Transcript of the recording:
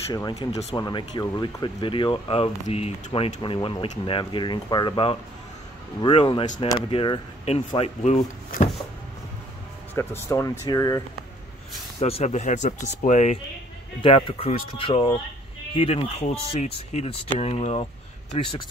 Lincoln. Just want to make you a really quick video of the 2021 Lincoln Navigator you inquired about. Real nice Navigator, Inflite blue. It's got the stone interior. Does have the heads-up display, adaptive cruise control, heated and cooled seats, heated steering wheel, 360